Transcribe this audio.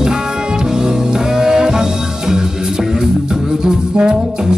Let me tell you where the funk.